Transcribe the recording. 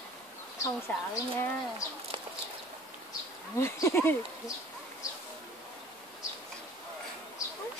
Không sợ nha.